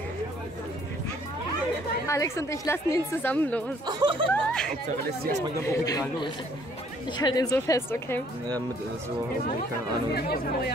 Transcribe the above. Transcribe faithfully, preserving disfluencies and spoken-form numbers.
Alex und ich lassen ihn zusammen los. Hauptsache lässt sie erstmal ihrem Original los. Ich halte ihn so fest, okay? Ja, mit so, irgendwie, keine Ahnung.